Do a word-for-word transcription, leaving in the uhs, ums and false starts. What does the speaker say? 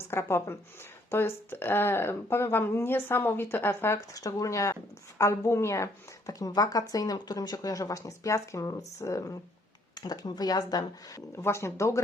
Scrapowym. To jest, e, powiem Wam, niesamowity efekt, szczególnie w albumie takim wakacyjnym, który mi się kojarzy właśnie z piaskiem, z takim wyjazdem właśnie do